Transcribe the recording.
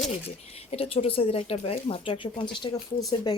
এই যে এটা ছোটো সাইজের একটা ব্যাগ, মাত্র 150 টাকা full set bag.